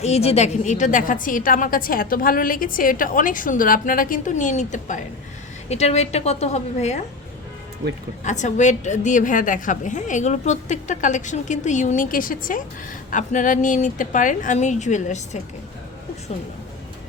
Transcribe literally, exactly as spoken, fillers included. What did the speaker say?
এই যে দেখেন, এটা দেখাচ্ছি, এটা আমার কাছে এত ভালো লেগেছে, এটা অনেক সুন্দর, আপনারা কিন্তু নিয়ে নিতে পারেন। এটার ওয়েটটা কত হবে ভাইয়া? ওয়েট করতে। আচ্ছা, ওয়েট দিয়ে ভাইয়া দেখাবে। হ্যাঁ, এগুলো প্রত্যেকটা কালেকশন কিন্তু ইউনিক এসেছে, আপনারা নিয়ে নিতে পারেন আমির জুয়েলার্স থেকে। খুব সুন্দর।